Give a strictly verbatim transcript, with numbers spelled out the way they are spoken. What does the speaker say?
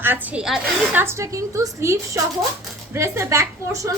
আছে। আর এই কাজটা কিন্তু স্লিভ সহ ড্রেসের ব্যাক পোর্শন।